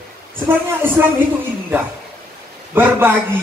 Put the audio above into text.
Sebenarnya Islam itu indah. Berbagi.